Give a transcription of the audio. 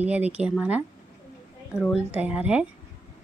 लिया। देखिए हमारा रोल तैयार है।